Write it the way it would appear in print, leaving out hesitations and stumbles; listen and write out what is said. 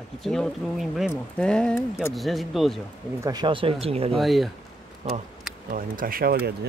Aqui tinha outro emblema, ó. É. Aqui, ó, 212, ó. Ele encaixava certinho ali, ó. Aí, ó. Ó, ele encaixava ali, ó.